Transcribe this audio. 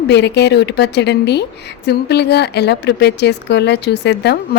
బీరకాయ రోటి పచ్చడి అండి. సింపుల్గా ఎలా ప్రిపేర్ చేసుకోవాలో చూసేద్దాం.